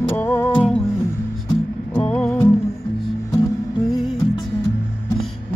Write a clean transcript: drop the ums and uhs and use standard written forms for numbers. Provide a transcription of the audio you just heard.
Always, always waiting.